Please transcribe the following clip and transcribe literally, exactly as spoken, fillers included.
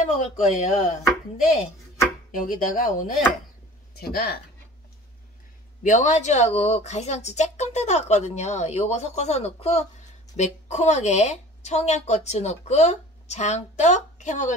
먹을 거예요. 근데 여기다가 오늘 제가 명아주하고 가시상추 조금 뜯어왔거든요. 요거 섞어서 넣고 매콤하게 청양고추 넣고 장떡 해먹을.